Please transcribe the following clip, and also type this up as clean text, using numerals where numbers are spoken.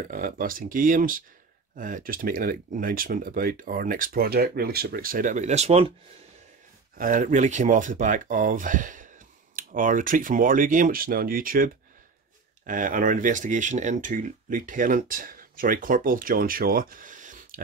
At Bastien Games, just to make an announcement about our next project. Really super excited about this one, and it really came off the back of our Retreat from Waterloo game, which is now on YouTube, and our investigation into Corporal John Shaw.